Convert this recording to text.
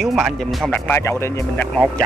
Nếu mà anh chị mình không đặt 3 chậu thì anh chị mình đặt một chậu.